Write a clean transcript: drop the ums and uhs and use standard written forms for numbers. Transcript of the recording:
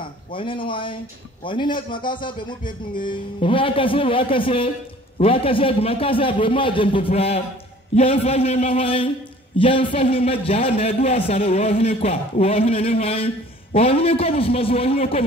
Wɔhene no hwan? Wɔhene ne adwuma kasa bɛ mu pepem. Ruakase, ruakase, ruakase adwuma kasa abere mu agye mpepra. Yɛmfa hene ma hwan? Yɛmfa hene ma gyaa na adu asare. Wɔ hene kwa, wɔ hene ne hwan? Wɔ hene kɔ bosoma so, wɔ hene kɔ.